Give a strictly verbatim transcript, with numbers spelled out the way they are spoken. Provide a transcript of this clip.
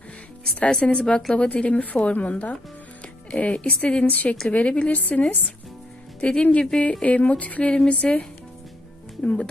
isterseniz baklava dilimi formunda e, istediğiniz şekli verebilirsiniz. Dediğim gibi e, motiflerimizi